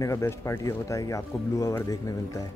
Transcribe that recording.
का best part ये होता है कि आपको ब्लू our देखने मिलता है।